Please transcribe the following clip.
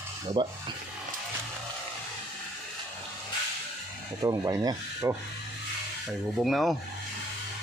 Baba. Ito ang bahay niya. Ito. May bubong na oh.